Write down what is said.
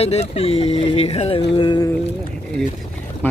Devi, halo.